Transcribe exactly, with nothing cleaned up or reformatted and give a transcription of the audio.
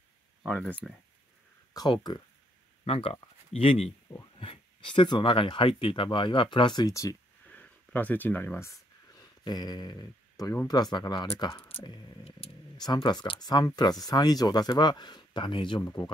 あれですね。家屋。なんか、家に、施設の中に入っていた場合は、プラスいち。プラスいちになります。えー、っと、よんプラスだから、あれか。えー、さんプラスか。さんプラスさん以上出せば、ダメージを無効化。